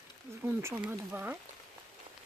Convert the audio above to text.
Złączone dwa.